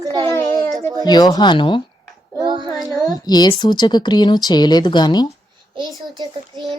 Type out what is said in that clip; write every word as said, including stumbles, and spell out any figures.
ఆయన యొద్దకు వచ్చి, యోహాను యోహాను ఏ సూచక క్రియను చేయలేదు గాని ఏ సూచక క్రియను.